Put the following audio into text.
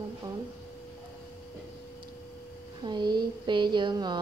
បងប្អូនហើយពេលយើង។